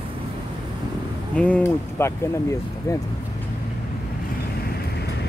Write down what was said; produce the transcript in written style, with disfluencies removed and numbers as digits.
Muito bacana mesmo, tá vendo?